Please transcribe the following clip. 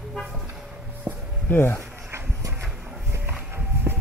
Yeah.